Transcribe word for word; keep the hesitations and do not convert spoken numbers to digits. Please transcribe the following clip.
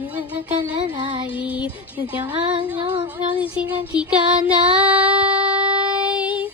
わからない。聞かない。